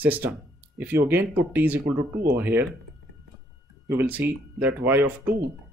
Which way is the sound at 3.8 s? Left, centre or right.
Right.